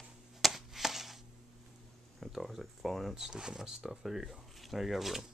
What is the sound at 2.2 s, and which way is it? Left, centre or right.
Speech, centre.